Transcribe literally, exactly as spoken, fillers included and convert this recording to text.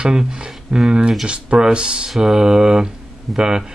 Mm, you just press uh, the